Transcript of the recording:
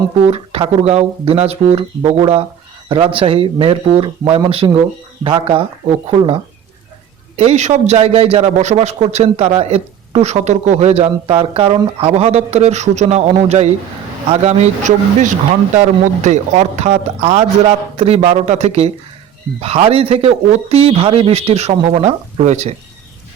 রংপুর, ঠাকুরগাঁও, দিনাজপুর, বগুড়া, রাজশাহী, মেহেরপুর, ময়মনসিংহ, ঢাকা ও খুলনা, এই সব জায়গায় যারা বসবাস করছেন তারা একটু সতর্ক হয়ে যান। তার কারণ আবহাওয়া দপ্তরের সূচনা অনুযায়ী আগামী 24 ঘন্টার মধ্যে অর্থাৎ আজ রাত্রি 12টা থেকে ভারী থেকে অতি ভারী বৃষ্টির সম্ভাবনা রয়েছে।